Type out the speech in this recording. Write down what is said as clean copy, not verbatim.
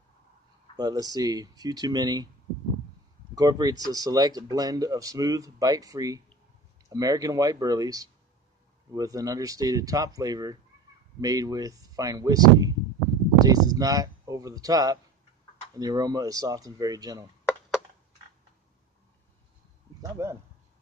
But let's see. Few Too Many incorporates a select blend of smooth, bite-free American white burleys with an understated top flavor made with fine whiskey. The taste is not over the top, and the aroma is soft and very gentle. Not bad.